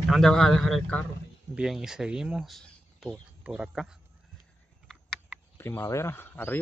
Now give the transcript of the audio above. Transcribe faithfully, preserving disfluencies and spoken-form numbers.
¿Dónde vas a dejar el carro? Bien, y seguimos por, por acá. Primavera, arriba.